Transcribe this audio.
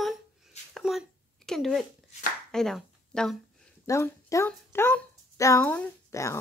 On, come on, you can do it. Lie down, down, down, down, down, down, down.